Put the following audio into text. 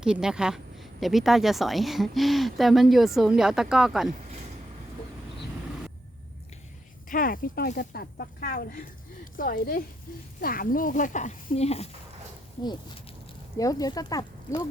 กินนะคะ เดี๋ยวพี่ต้อยจะสอย แต่มันอยู่สูงเดี๋ยวเอาตะกร้อก่อน ค่ะ พี่ต้อยก็ตัดฟักข้าวแล้วสอยได้ สามลูกแล้วค่ะ เนี่ย นี่ เดี๋ยวจะตัดลูก